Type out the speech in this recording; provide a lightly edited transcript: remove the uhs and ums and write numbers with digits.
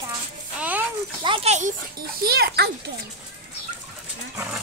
And Laika is here again.